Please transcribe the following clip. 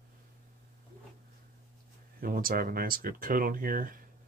And once I have a nice good coat on here,